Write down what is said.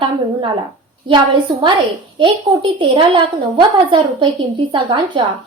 मिळून आला. यावेळी सुमारे 1,13,90,000 रुपये किमतीचा गांजा.